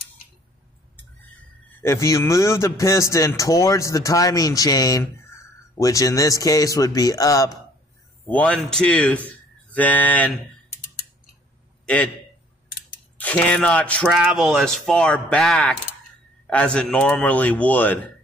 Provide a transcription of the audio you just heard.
If you move the piston towards the timing chain, which in this case would be up one tooth, then it cannot travel as far back as it normally would.